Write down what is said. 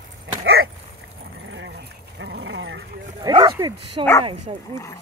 It has been so nice. We've